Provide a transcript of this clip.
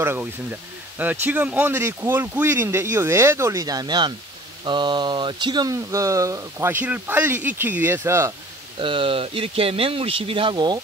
돌아가고 있습니다. 지금 오늘이 9월 9일인데 이게 왜 돌리냐면 지금 그 과실을 빨리 익히기 위해서 이렇게 맹물 시비를 하고.